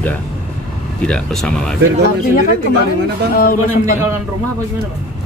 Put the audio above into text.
Sudah tidak bersama lagi. Artinya kan kemarin Bang? Udah meninggalkan rumah apa gimana, Bang?